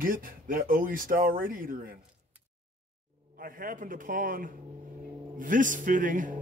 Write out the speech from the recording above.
Get that OE style radiator in. I happened upon this fitting.